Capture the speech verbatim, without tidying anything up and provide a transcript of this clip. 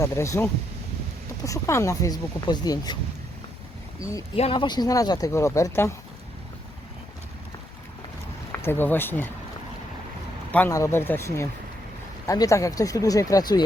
Adresu, to poszukałam na Facebooku po zdjęciu. I, i ona właśnie znalazła tego Roberta. Tego właśnie pana Roberta, czy nie. A mnie tak, jak ktoś tu dłużej pracuje.